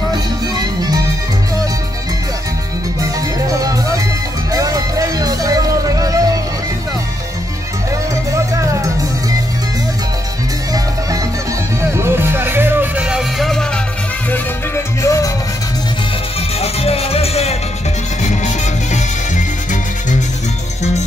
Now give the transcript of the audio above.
Jesús y toda su familia. Ahí van los premios, ahí van los regalos. Ahí van las pelotas. Los cargueros de la octava del 2022. Así agradecen.